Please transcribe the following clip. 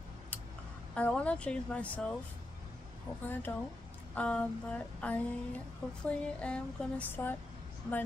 I don't want to jinx myself. Hopefully I don't. But I hopefully am gonna start my